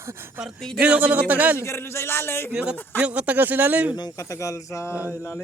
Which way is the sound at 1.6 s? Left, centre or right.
Left.